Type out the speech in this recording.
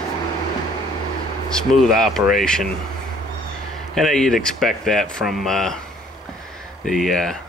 Smooth operation. And you'd expect that from the